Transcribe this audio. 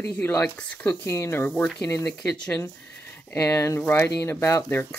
Who likes cooking or working in the kitchen and writing about their